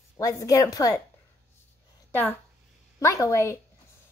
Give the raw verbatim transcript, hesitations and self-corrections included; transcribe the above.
Was gonna put the mic away.